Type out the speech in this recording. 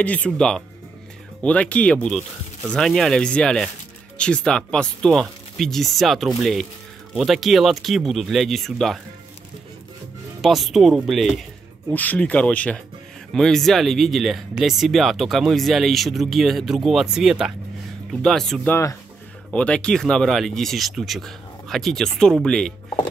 Иди сюда. Вот такие будут. Сгоняли, взяли. Чисто по 150 рублей. Вот такие лотки будут, гляди сюда. По 100 рублей. Ушли, короче. Мы взяли, видели, для себя. Только мы взяли еще другого цвета. Туда-сюда. Вот таких набрали 10 штучек. Хотите, 100 рублей.